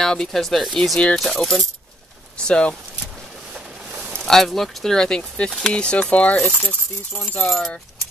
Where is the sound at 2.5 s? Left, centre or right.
Left.